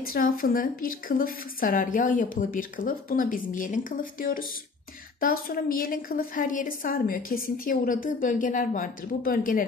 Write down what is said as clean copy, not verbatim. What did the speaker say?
Etrafını bir kılıf sarar, yağ yapılı bir kılıf. Buna biz miyelin kılıf diyoruz. Daha sonra miyelin kılıf her yeri sarmıyor. Kesintiye uğradığı bölgeler vardır. Bu bölgelere